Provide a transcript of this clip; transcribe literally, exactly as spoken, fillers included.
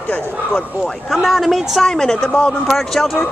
Good boy. Come down and meet Simon at the Baldwin Park Shelter.